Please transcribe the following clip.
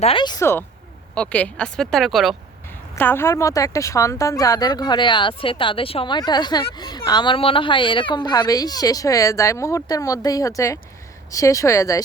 দাঁড়াইছো? ওকে, আসপেত্তারে করো। তালহার মতো একটা সন্তান যাদের ঘরে আছে তাদের সময়টা আমার মনে হয় এরকমভাবেই শেষ হয়ে যায়, মুহূর্তের মধ্যেই হচ্ছে শেষ হয়ে যায়।